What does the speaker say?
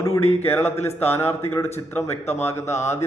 അതോടുകൂടി കേരളത്തിലെ സ്ഥാനാർത്ഥികളുടെ ചിത്രം വ്യക്തമാകുന്ന ആദ്യ